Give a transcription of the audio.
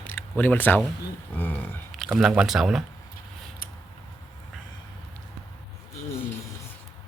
วันนี้วันเสาร์ กำลังวันเสาร์เนาะ